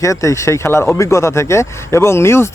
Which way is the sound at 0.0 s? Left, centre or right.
Left.